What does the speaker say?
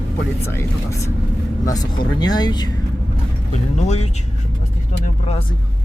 Поліцаї тут нас охороняють, пильнують, щоб нас ніхто не образив.